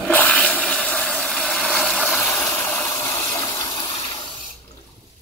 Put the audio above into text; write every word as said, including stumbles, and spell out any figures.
(no speech)